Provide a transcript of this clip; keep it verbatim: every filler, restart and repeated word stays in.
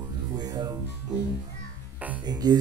We have to engage.